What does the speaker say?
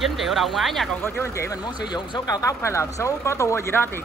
9 triệu đầu máy nha. Còn cô chú anh chị mình muốn sử dụng số cao tốc hay là số có tua gì đó thì.